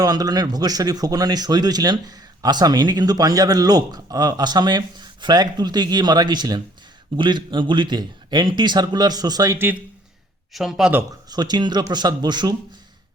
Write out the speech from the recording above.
আন্দোলনের ভোগেশ্বরী ফুকনানি শহীদ হয়েছিলেন আসামে। ইনি কিন্তু পাঞ্জাবের লোক, আসামে ফ্ল্যাগ তুলতে গিয়ে মারা গিয়েছিলেন গুলিতে। অ্যান্টি সার্কুলার সোসাইটির সম্পাদক শচীন্দ্র প্রসাদ বসু।